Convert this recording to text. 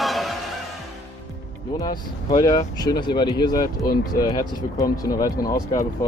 Jonas, Kolja, schön, dass ihr beide hier seid und herzlich willkommen zu einer weiteren Ausgabe von